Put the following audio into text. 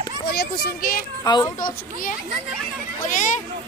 और ये कुसुम की आउट हो चुकी है। और ये।